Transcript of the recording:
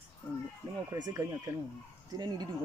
Ne mɔɔ kora sɛ ka nya twɛne ho. Nti na ne didi.